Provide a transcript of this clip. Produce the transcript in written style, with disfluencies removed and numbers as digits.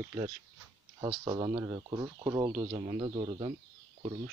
Kökler hastalanır ve kurur. Kuru olduğu zaman da doğrudan kurumuş.